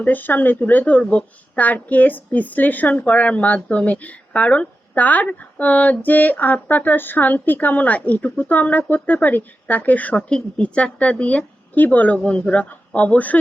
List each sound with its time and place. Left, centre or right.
0.0 s speech: left
10.2 s speech: centre